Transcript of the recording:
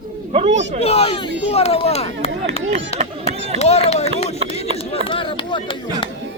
Хорошая! Ой, здорово! Здорово, Руч, видишь, глаза работают.